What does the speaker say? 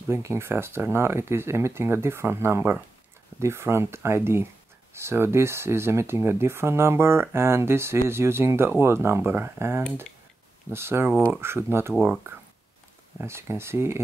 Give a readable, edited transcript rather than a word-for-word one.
Blinking faster. Now it is emitting a different number, different ID. So this is emitting a different number and this is using the old number, and the servo should not work. As you can see,